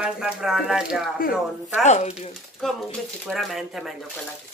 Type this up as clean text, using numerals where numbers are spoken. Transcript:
Pasta frolla già pronta. Comunque sicuramente è meglio quella che